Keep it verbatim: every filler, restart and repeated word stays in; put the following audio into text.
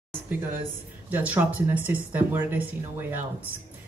Because they're trapped in a system where they see no way out.